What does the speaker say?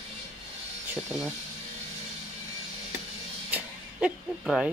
Что-то она. Правильно.